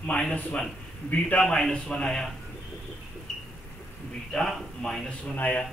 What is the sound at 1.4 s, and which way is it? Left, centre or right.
Speech, centre.